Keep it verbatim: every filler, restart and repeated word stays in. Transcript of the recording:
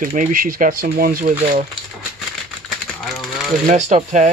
Because maybe she's got some ones with uh I don't know. Yeah. with messed up tags.